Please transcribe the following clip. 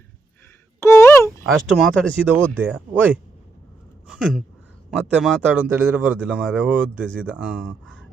ಅಷ್ಟು ಮಾತಾಡಿ ಸೀದಾ ಹೋದ್ದೆ. ಓಯ್, ಮತ್ತೆ ಮಾತಾಡು ಅಂತ ಹೇಳಿದರೆ ಬರೋದಿಲ್ಲ ಮಾರ್ರೆ, ಹೋದೆ ಸೀದಾ. ಹಾಂ.